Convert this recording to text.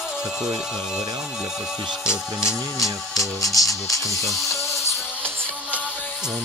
Такой вариант для практического применения, то, в общем-то, он